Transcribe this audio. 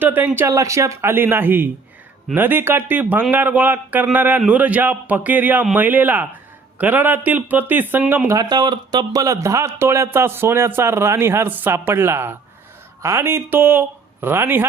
त्यांच्या लक्षात आली नाही. नदीकाठी भंगार गोळा करणाऱ्या नुरजा फकीर या महिलेला कराडातील प्रतिसंगम घाटावर तब्बल 10 तोळ्याचा सोन्याचा राणीहार सापडला आणि तो राणीहार.